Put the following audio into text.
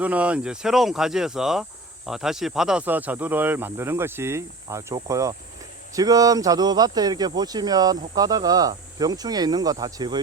자두는 이제 새로운 가지에서 다시 받아서 자두를 만드는 것이 좋고요. 지금 자두밭에 이렇게 보시면 혹가다가 병충해 있는 거 다 제거해.